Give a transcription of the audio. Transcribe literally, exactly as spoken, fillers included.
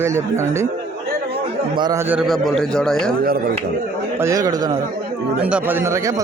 వేలు చెప్పినానండి. बारह हजार రూపాయలు బోల్ రీ జోడా. పదివేలు కడుతున్నారు. ఎంత? పదిన్నరకే.